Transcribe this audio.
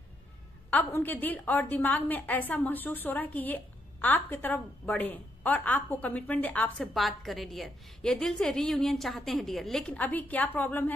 अब उनके दिल और दिमाग में ऐसा महसूस हो रहा है कि ये आपकी तरफ बढ़े और आपको कमिटमेंट दे, आपसे बात करें डियर। ये दिल से रीयूनियन चाहते हैं डियर, लेकिन अभी क्या प्रॉब्लम है?